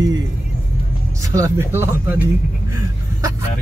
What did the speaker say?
Salah belok tadi.